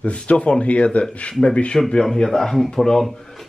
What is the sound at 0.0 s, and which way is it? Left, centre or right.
Speech, left.